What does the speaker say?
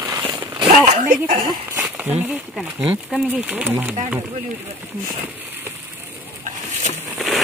लय घेतली हो. कमी घ्यायची का नाही? कमी घ्यायची हो. नाही.